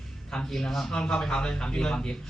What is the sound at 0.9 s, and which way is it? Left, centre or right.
Speech, left.